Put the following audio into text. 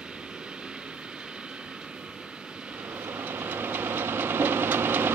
(no speech)